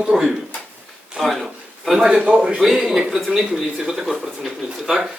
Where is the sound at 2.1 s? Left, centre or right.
Right.